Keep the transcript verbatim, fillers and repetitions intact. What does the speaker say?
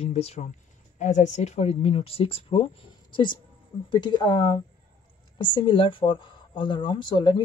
Based ROM, as I said for Redmi Note six Pro. So it's pretty uh, similar for all the ROM. So let me